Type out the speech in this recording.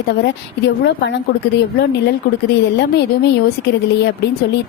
தவிர இது எவ்வளோ பணம் கொடுக்குது, எவ்வளோ நிழல் கொடுக்குது, இது எல்லாமே எதுவுமே யோசிக்கிறது இல்லையே அப்படின்னு சொல்லி.